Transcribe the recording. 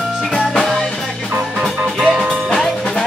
She got eyes like a yeah, like.